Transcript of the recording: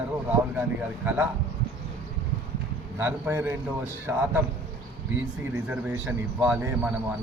రాహుల్ గాంధీ గారి కళ 42% BC reservation ఇవ్వాలి మనము.